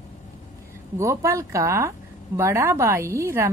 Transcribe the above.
గోపాల్ కా బడా బాయి.